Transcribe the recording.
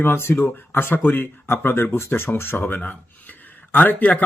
ছিল, আশা করি আপনাদের বুঝতে সমস্যা হবে না। আরেকটি।